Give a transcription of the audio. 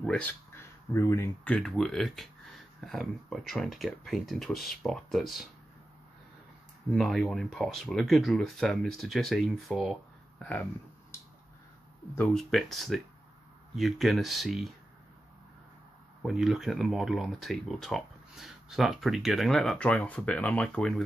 Risk ruining good work by trying to get paint into a spot that's nigh on impossible. A good rule of thumb is to just aim for those bits that you're gonna see when you're looking at the model on the tabletop. So that's pretty good. I'm gonna let that dry off a bit, and I might go in with